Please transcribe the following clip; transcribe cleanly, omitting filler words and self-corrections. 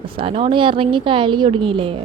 അവസാനം ഓണ് ഇറങ്ങി കളി തുടങ്ങിയില്ലേ.